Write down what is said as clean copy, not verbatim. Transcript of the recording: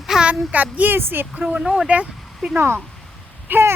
1,020 ครูนูเด้พี่น้อง แพ